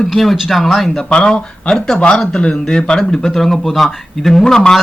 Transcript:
வச்சுட்டாங்களா. இந்த படம் அடுத்த வாரத்திலிருந்து படப்பிடிப்பை தொடங்க போதான். இதன் மூலமா.